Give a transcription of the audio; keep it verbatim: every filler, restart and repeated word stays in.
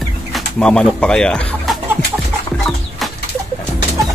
Mamanok pa kaya.